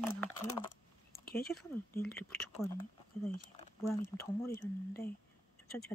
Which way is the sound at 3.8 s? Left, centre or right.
Centre.